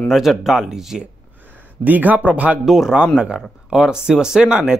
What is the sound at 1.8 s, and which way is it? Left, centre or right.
Speech, right.